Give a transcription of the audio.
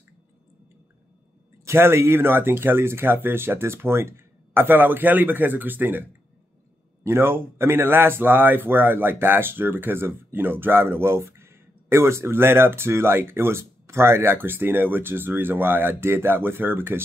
Kelly, even though I think Kelly is a catfish at this point, I fell out with Kelly because of Christina. You know, I mean, the last live where I like bashed her because of, you know, driving a wealth, it led up to like, it was prior to that Christina, which is the reason why I did that with her, because